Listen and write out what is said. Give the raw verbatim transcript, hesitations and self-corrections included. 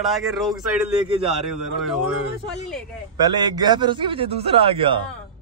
के wrong side लेके जा रहे उधर। ओए ओए। वाली ले गए। पहले एक गया, फिर उसके पीछे दूसरा आ गया। हाँ।